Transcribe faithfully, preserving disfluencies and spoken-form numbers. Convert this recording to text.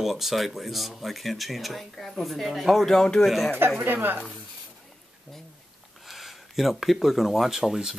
Up sideways. I can't change it. I grabbed his hair Oh, don't do it Yeah. that way. Covered him up. You know, people are going to watch all these.